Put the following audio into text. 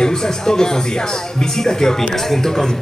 Usas todos los días. Visita queopinas.com.